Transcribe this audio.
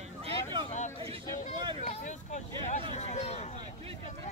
Jacob, Jacob, wider. It was called Josh or something.